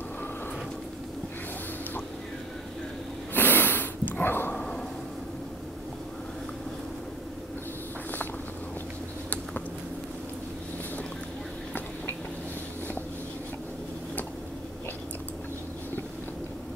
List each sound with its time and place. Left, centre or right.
3.3 s sniff: left
4.5 s dog: centre